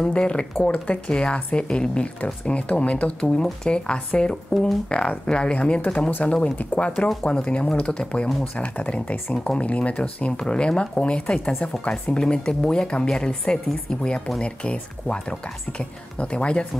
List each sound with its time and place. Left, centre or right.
0.0 s a woman's voice: centre